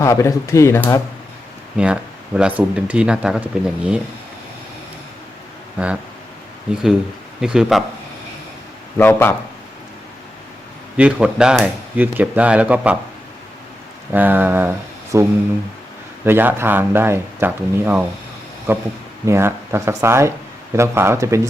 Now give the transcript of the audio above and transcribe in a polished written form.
พาไปได้ทุกที่นะครับ เนี่ยเวลาซูมเต็มที่หน้าตาก็จะเป็นอย่างนี้ นะ นี่คือปรับ เราปรับ ยืดหดได้ ยืดเก็บได้แล้วก็ปรับ ซูม ระยะทางได้จากตรงนี้เอา ก็ปุ๊บเนี่ยจากซ้ายไปทางขวาก็จะเป็น